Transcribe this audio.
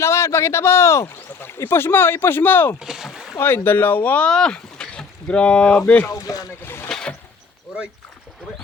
Lawan, pakita mo. I-push mo, i-push mo. Ay, dalawa. Grabe. Uroy.